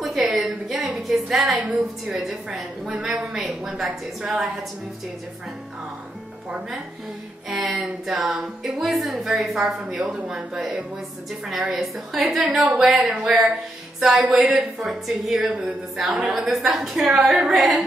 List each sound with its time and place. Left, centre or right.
0.0 s a sound: centre
2.0 s a woman's voice: centre
7.4 s a woman's voice: centre
9.9 s a woman's voice: centre
13.9 s music: centre
14.3 s a woman's voice: centre
15.4 s a sound: right
16.2 s a woman's voice: centre